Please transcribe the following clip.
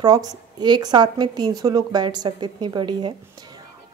Approx एक साथ में 300 लोग बैठ सकते, इतनी बड़ी है।